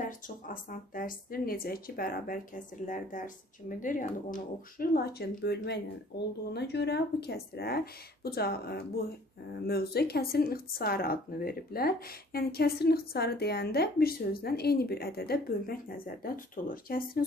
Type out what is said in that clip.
Dərs çox asan dərsdir. Necə ki, bərabər kəsirlər dərsi kimidir, yəni ona oxşuyur, lakin bölmə ilə olduğuna görə bu kəsirə, bu mövzuya kəsirin ixtisarı adını veriblər. Yəni kəsirin ixtisarı deyəndə bir sözlə eyni bir ədədə bölmək nəzərdə tutulur. Kəsirin